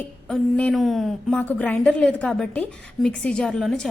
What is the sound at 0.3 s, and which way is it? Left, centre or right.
A woman's voice, centre.